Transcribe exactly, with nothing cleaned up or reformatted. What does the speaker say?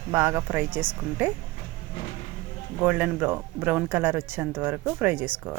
బాగా ఫ్రై చేసుకుంటే golden బ్రౌ brown colour వచ్చేంత వరకు ఫ్రై చేసుకోవాలి.